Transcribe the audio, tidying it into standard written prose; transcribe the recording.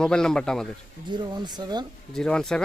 Mobile নাম্বারটা আমাদের। 017 017।